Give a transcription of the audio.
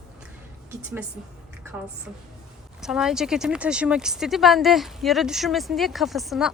Gitmesin, kalsın. Talay ceketimi taşımak istedi. Ben de yere düşürmesin diye kafasına